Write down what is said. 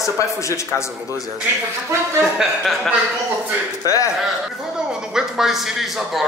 Seu pai fugiu de casa com 12 anos. Quem fugiu foi eu, não aguentou você. É. Ele falou, não, eu não aguento mais ele e Isadora.